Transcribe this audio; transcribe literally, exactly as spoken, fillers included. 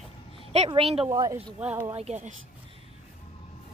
It rained a lot as well, I guess.